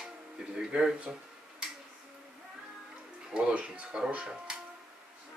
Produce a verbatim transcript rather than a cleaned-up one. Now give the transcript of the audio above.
Передвигаются. Волочница хорошая.